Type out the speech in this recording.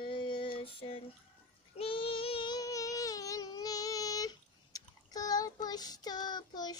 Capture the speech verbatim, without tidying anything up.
Büyüsün. Ninni, tıpış tıpış.